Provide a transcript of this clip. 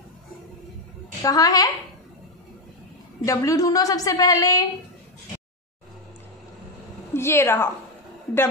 कहाँ है? W ढूंढो सबसे पहले। ये रहा।